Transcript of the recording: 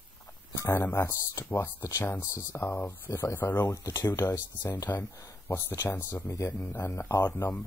And I'm asked what's the chances of, if I rolled the two dice at the same time, what's the chances of me getting an odd number?